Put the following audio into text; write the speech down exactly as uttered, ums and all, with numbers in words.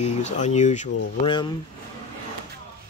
Unusual rim.